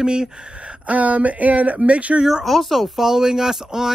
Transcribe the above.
Me. And make sure you're also following us on